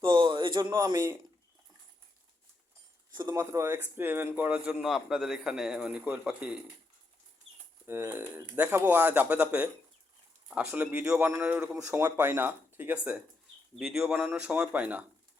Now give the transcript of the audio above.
তো এই জন্য আমি শুধুমাত্র এক্সপেরিমেন্ট করার জন্য আপনাদের এখানে মানে কোয়েল পাখি দেখাবো ধাপে ধাপে। আসলে ভিডিও বানানোর ওরকম সময় পাই না, ঠিক আছে, ভিডিও বানানোর সময় পাই না।